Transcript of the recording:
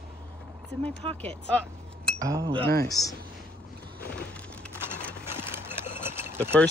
It's in my pocket. Oh, nice. The first